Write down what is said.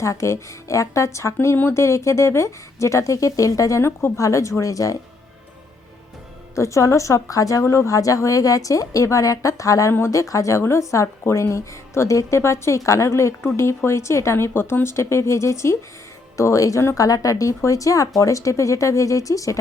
থাকে। একটা ছাঁকনির মধ্যে রেখে দেবে, যেটা থেকে তেলটা যেন খুব ভালো ঝরে যায়। তো চলো সব খাজাগুলো ভাজা হয়ে গেছে। এবার একটা থালার মধ্যে খাজাগুলো সার্ভ করে নিই। তো দেখতে পাচ্ছ এই কালারগুলো একটু ডিপ হয়েছে, এটা আমি প্রথম স্টেপে ভেজেছি, তো এই জন্য কালারটা ডিপ হয়েছে। আর পরের স্টেপে যেটা ভেজেছি সেটা